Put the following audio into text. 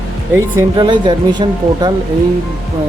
এই centralise admission portal এই